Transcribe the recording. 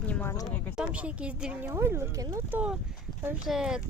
Знімати. Там ще якісь дивні гойдалки, ну то вже.